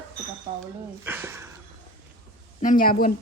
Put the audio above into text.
กระเป๋าเลย น้ำยาบ้วน